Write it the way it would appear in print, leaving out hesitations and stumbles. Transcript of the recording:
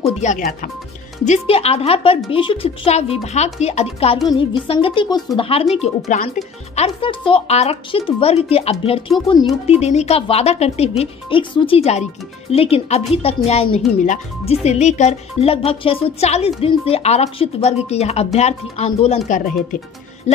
को दिया गया था, जिसके आधार पर बेसिक शिक्षा विभाग के अधिकारियों ने विसंगति को सुधारने के उपरांत 6800 आरक्षित वर्ग के अभ्यर्थियों को नियुक्ति देने का वादा करते हुए एक सूची जारी की, लेकिन अभी तक न्याय नहीं मिला, जिसे लेकर लगभग 640 दिन से आरक्षित वर्ग के यह अभ्यर्थी आंदोलन कर रहे थे।